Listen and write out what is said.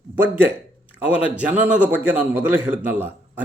ಬಗ್ಗೆ, ಅವನ ಜನನದ ಬಗ್ಗೆ ನಾನು ಮೊದಲೇ ಹೇಳಿದ್ನಲ್ಲ.